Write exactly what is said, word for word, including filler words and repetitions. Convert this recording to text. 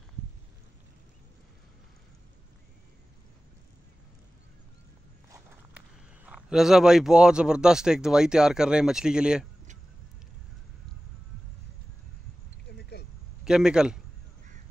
रज़ा भाई बहुत ज़बरदस्त एक दवाई तैयार कर रहे हैं मछली के लिए, केमिकल। केमिकल।